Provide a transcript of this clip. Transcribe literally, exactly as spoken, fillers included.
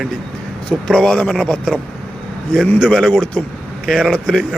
വേണ്ടി സുപ്രഭാതം എന്ന പത്രം എന്ത് വില കൊടുത്തും കേരളത്തിൽ.